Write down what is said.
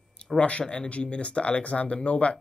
Russian Energy Minister Alexander Novak.